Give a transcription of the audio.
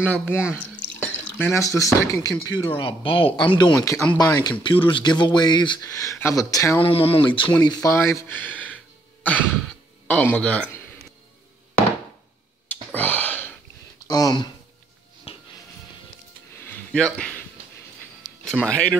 Up one. Man, that's the second computer I bought. I'm buying computers, giveaways. I have a townhome. I'm only 25. Oh my God. Yep. To my haters.